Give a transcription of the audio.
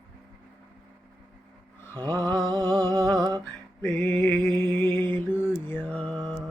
Hallelujah.